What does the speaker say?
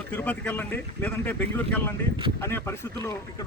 తిరుపతికి వెళ్ళండి, లేదంటే బెంగళూరుకి వెళ్ళండి అనే పరిస్థితులు ఇక్కడ.